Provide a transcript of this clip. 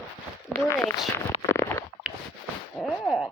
До речі. О,